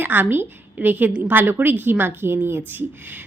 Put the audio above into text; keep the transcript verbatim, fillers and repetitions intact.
আমি রেখে ভালো করে ঘি মাখিয়ে নিয়েছি।